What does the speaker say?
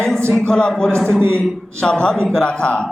আইন শৃঙ্খলা পরিস্থিতি স্বাভাবিক রাখা।